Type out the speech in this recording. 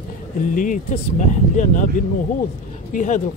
اللي تسمح لنا بالنهوض بهذا.